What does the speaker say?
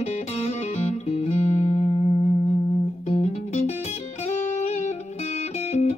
(no speech)